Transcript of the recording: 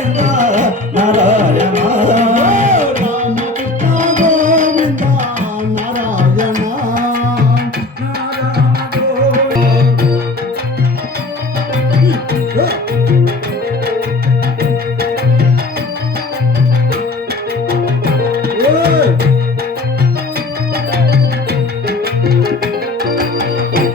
Narayana. Ramakrishna Govinda Narayana.